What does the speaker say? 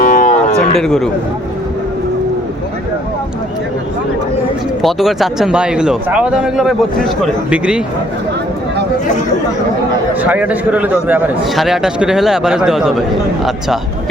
পার্সেন্টের গরু। কত করে চাচ্ছেন ভাই এগুলো? চাওয়া দাম এগুলো ভাই 32 করে। বিক্রি? 28.5 করে হলে দেওয়া যাবে অ্যাভারেজ। 28.5 করে হলে অ্যাভারেজ দেওয়া যাবে। আচ্ছা।